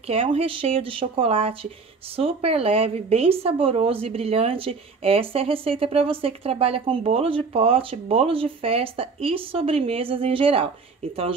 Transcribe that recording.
Quer um recheio de chocolate super leve, bem saboroso e brilhante? Essa é a receita para você que trabalha com bolo de pote, bolo de festa e sobremesas em geral. Então,